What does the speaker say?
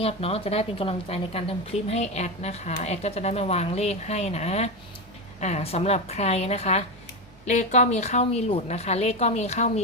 ยบๆเนาะจะได้เป็นกำลังใจในการทำคลิปให้แอดนะคะแอดก็จะได้มาวางเลขให้นะ สำหรับใครนะคะ เลขก็มีเข้ามีหลุดนะคะ เลขก็มีเข้ามี